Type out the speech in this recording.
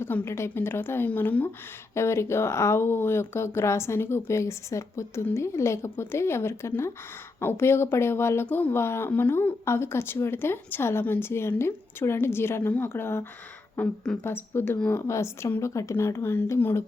Complete అయిపోయిన తర్వాత అవి మనము ఎవరికి ఆవు యొక్క గ్రాసానికి ఉపయోగిస్తే సరిపోతుంది. లేకపోతే ఎవరికన్నా ఉపయోగపడే వాళ్ళకు మనం అవి ఖర్చు పెడితే చాలా మంచిది అండి. చూడండి, జీరాన్నము అక్కడ పసుపు వస్త్రంలో కట్టినటువంటి మూడు.